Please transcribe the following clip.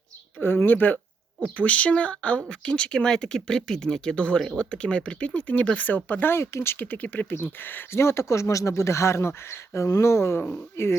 Ніби опущена, а в кінчики має такі припідняті догори. От такі має припідняті, ніби все опадає, кінчики такі припідняті. З нього також можна буде гарно, ну, і